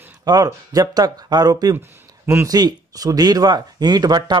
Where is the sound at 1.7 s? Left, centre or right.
Right.